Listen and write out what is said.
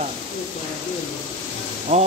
Oh.